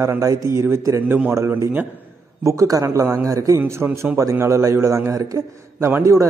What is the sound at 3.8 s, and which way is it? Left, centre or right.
A man's voice, right.